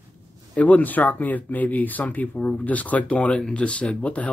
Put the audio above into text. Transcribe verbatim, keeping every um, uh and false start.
It wouldn't shock me if maybe some people just clicked on it and just said, what the hell?